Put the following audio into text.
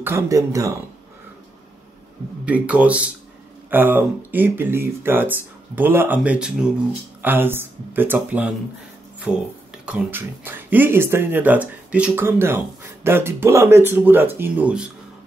Calm them down because he believed that Bola Ahmed Tinubu has better plan for the country. He is telling them that they should calm down, that the Bola Ahmed Tinubu that he knows.